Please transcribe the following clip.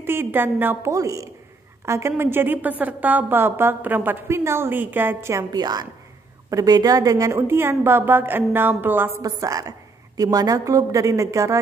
Dan Napoli akan menjadi peserta babak perempat final Liga Champions. Berbeda dengan undian babak 16 besar, di mana klub dari negara